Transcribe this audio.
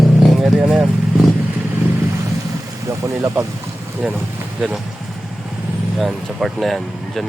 Yung area na yan. Diyan ko nilapag. Yan o. Diyan o. Yan, sa part na yan. Diyan.